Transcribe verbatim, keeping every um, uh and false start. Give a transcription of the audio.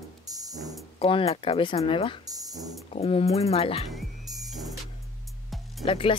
Con la cabeza nueva. Como muy mala. La clase.